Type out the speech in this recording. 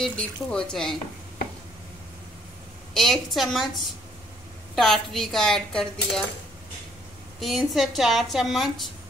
Dip हो जाए। 1 चम्मच टाटरी का ऐड कर दिया, 3 से 4 चम्मच।